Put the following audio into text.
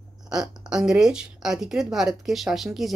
अंग्रेज अधिकृत भारत के शासन की।